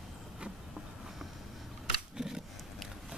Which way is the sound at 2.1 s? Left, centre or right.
Centre.